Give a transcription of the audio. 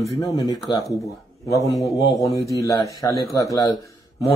Fimen ou menm e krak ou pran. Ou pa konn wè ou konn rete la, chalè krak la.